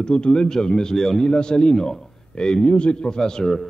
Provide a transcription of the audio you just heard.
Tutelage of Miss Leonila Celino, a music professor